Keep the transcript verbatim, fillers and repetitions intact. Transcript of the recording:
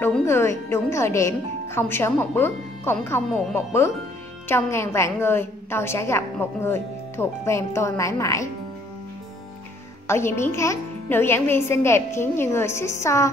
Đúng người, đúng thời điểm, không sớm một bước, cũng không muộn một bước. Trong ngàn vạn người, tôi sẽ gặp một người thuộc về tôi mãi mãi. Ở diễn biến khác, nữ giảng viên xinh đẹp khiến nhiều người suýt so.